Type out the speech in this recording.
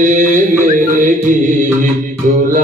मेरे गीत।